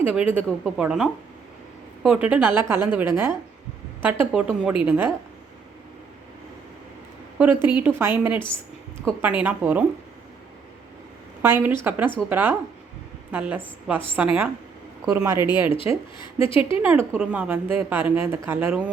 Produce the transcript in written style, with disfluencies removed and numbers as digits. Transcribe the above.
இந்த விழுதுக்கு உப்பு போடணும். போட்டுட்டு நல்லா கலந்து விடுங்க. தட்டு போட்டு மூடிடுங்க. ஒரு 3 to 5 minutes cook பண்ணினா போதும். 5 மினிட்ஸ்க்கு அப்புறம் சூப்பராக நல்ல வாசனையாக குருமா ரெடி ஆகிடுச்சு. இந்த செட்டிநாடு குருமா வந்து பாருங்கள், இந்த கலரும்.